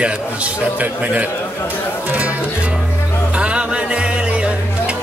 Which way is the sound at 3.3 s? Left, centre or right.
Right.